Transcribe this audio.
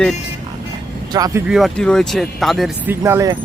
Traffic বিভাগটি রয়েছে তাদের সিগনালে।